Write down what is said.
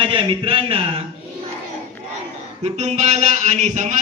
माझ्या मित्रांना, कुटुंबाला आणि समाज.